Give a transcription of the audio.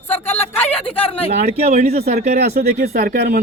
सरकारला काही अधिकार नाही. लाडक्या बहिणीचं सरकार आहे असं देखील सरकार म्हणतं.